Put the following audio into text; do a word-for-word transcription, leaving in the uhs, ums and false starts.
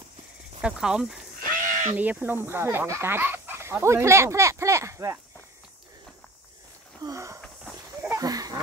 ទៅក្រោមនីភ្នំធ្លាក់កាច់អូយធ្លាក់ធ្លាក់ធ្លាក់ ធ្លាក់។